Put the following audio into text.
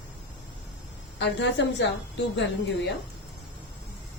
अर्धा चमचा तूप घालून घेऊया.